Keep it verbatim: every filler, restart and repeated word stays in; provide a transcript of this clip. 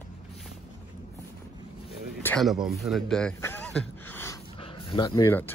ten of them in a day. Not me, not.